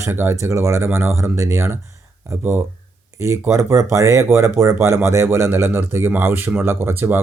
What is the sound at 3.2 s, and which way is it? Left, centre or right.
Speech, right.